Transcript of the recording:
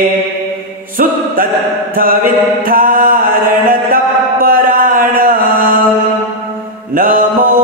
सुत्तत्थ वित्थारण तप्पराण. नमो.